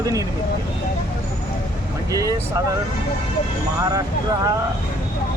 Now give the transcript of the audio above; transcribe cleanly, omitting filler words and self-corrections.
निर्मित केलं. म्हणजे साधारण महाराष्ट्र हा.